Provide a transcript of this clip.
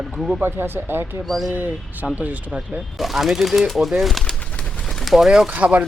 ঘুঘু পাখি আসে একেবারে শান্তশিষ্ট থাকলে। তো আমি যদি ওদের পরেও খাবার